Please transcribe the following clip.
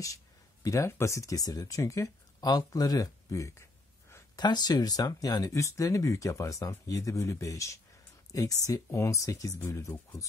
Birer basit kesirdir. Çünkü altları büyük. Ters çevirsem, yani üstlerini büyük yaparsam 7 bölü 5 eksi 18 bölü 9.